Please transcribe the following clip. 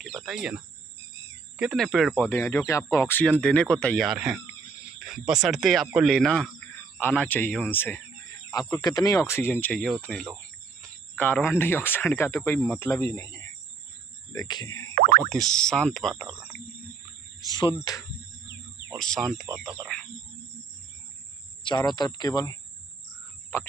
बताइए ना, कितने पेड़ पौधे हैं जो कि आपको ऑक्सीजन देने को तैयार हैं, बशर्ते आपको लेना आना चाहिए उनसे। आपको कितनी ऑक्सीजन चाहिए उतनी लो, कार्बन डाइऑक्साइड का तो कोई मतलब ही नहीं है। देखिए, बहुत ही शांत वातावरण, शुद्ध और शांत वातावरण, चारों तरफ केवल।